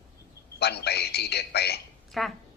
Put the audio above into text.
ฟันไปที่เด็ดไป ค่ะ